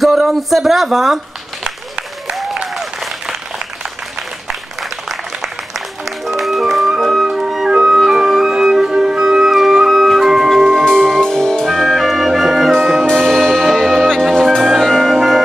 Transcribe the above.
Gorące brawa!